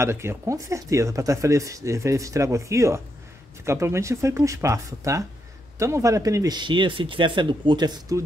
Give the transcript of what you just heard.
Aqui, ó, com certeza, para fazer esse estrago aqui, ó, esse cabo provavelmente foi pro espaço, tá? Então não vale a pena investir. Se tivesse sido curto, tivesse tudo.